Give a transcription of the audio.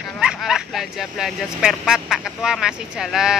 Kalau soal belanja-belanja spare part, Pak Ketua masih jalan.